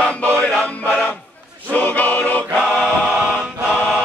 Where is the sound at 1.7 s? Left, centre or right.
Left.